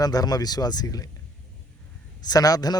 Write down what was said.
ധർമ്മവിശ്വാസികളെ, സനാതന.